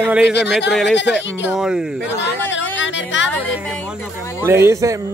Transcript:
No le dice metro, ella le dice mall. Al mercado. Le dice.